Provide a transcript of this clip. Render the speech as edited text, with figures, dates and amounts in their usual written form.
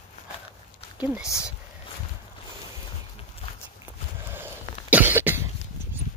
Goodness.